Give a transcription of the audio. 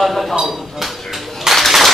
Kaldı.